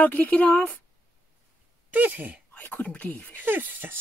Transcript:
Lick it off. Did he? I couldn't believe it. It's just